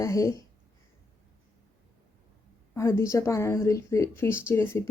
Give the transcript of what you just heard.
आहे हळदीच्या पानांवरील फिशची रेसिपी.